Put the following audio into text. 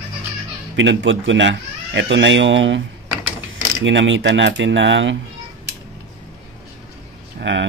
Pinudpod ko na. Ito na yung ginamitan natin ng